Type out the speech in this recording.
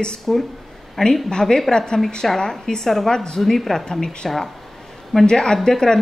School आणि भावे प्राथमिक शाळा ही सर्वात जुनी प्राथमिक शाळा, म्हणजे आद्य.